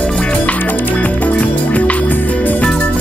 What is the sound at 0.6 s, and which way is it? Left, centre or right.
Music, left.